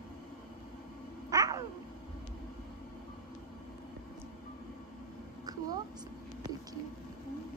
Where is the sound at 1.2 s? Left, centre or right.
Centre.